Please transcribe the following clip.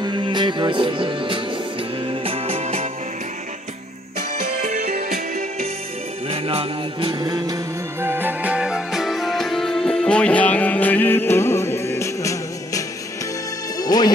내 것인 것을 왜 남들은 고향을 버릴까?